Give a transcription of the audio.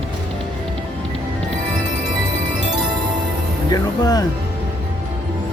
Andiyan mo ba?